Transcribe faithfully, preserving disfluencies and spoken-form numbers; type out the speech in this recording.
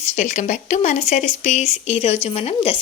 Welcome back to Manasa Recipes. ఈరోజు మనం.